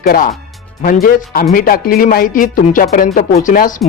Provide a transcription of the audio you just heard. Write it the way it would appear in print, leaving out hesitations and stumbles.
करा, म्हणजेच आम्ही टाकलेली माहिती तुमच्यापर्यंत पोहोचण्यास.